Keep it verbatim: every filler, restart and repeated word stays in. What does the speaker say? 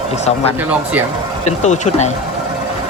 อีกสองวัน จะลองเสียง เป็นตู้ชุดไหน